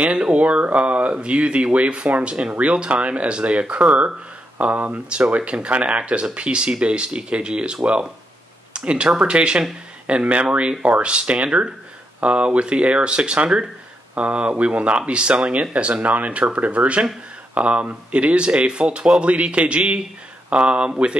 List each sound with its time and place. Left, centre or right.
0.0 s speech: right